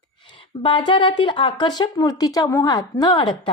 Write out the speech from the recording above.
बाजारातील आकर्षक मूर्तीच्या मोहात न अडकता.